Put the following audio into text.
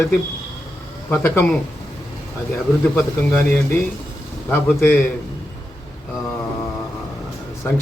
ప్రతి పథకము, అది అభివృద్ధి పథకం కానివ్వండి, లేకపోతే.